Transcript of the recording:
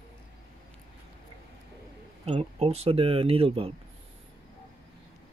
And also the needle valve.